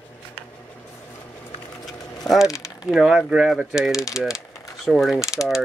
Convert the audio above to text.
I've gravitated to sorting star